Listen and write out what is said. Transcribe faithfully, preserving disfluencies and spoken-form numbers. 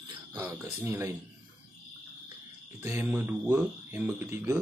Ha, kat sini lain. Kita hammer dua, hammer ketiga.